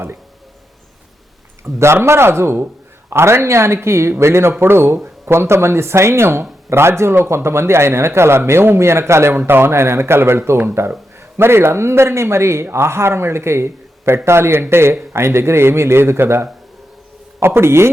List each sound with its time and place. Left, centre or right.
1.6 s a man's voice: right